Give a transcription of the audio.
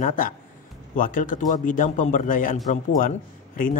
Nata, Wakil Ketua Bidang Pemberdayaan Perempuan, Rina.